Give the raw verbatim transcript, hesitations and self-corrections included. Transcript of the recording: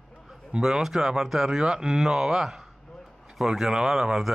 Vemos que la parte de arriba no va. ¿Por qué no va la parte de